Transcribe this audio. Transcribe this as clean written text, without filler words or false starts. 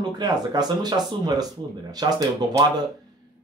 Lucrează, ca să nu-și asumă răspunderea. Și asta e o dovadă.